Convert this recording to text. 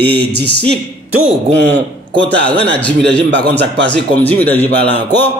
E Disip tou gon kont a rann a Jimmy Danger, m pa konn sa k pase kòm Jimmy Danger pa la ankò.